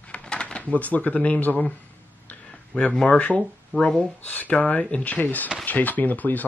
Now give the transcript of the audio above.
Let's look at the names of them. We have Marshall, Rubble, Sky, and Chase. Chase being the police